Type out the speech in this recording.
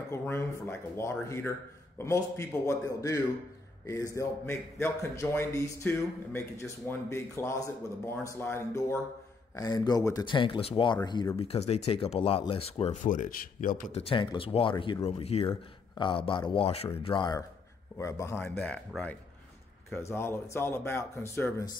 Room for like a water heater. But most people, what they'll do is they'll conjoin these two and make it just one big closet with a barn sliding door and go with the tankless water heater because they take up a lot less square footage. You'll put the tankless water heater over here by the washer and dryer or behind that, right? Because it's all about conserving